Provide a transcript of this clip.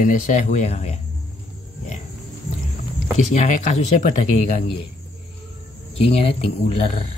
Ini sehu ya Kang ya. Ya. Ki sing akeh kasusnya pada ki Kang ya. Ki ngene ting ular.